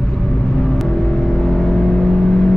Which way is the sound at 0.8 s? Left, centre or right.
Centre.